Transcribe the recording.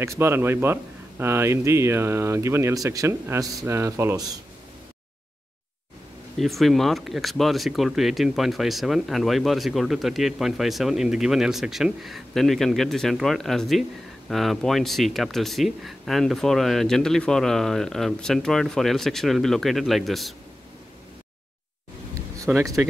X bar and Y bar in the given L section as follows. If we mark x bar is equal to 18.57 and y bar is equal to 38.57 in the given L section, then we can get the centroid as the point C, capital C, and for generally for centroid for L section will be located like this. So next we